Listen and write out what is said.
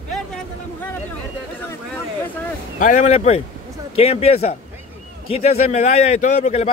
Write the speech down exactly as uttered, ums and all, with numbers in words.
Verde es el de las mujeres, viejo. Ahí démosle pues. ¿Quién empieza? Quítense medalla y todo porque le va.